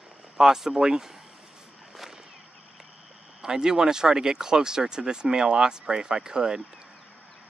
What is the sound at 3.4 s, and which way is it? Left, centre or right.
Speech, centre.